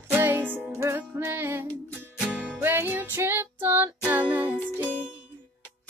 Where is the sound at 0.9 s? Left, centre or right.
Right.